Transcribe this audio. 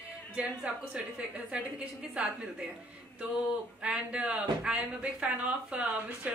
James आपको certification के साथ मिलते हैं। तो and I am a big fan of Mister.